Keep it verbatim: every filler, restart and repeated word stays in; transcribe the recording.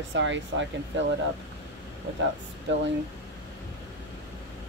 Sorry, so I can fill it up without spilling.